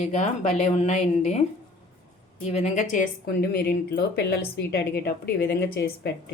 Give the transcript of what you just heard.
ఇక భలే ఉన్నాయండి. ఈ విధంగా చేసుకోండి మీరు ఇంట్లో. పిల్లలు స్వీట్ అడిగేటప్పుడు ఈ విధంగా చేసి పెట్టండి.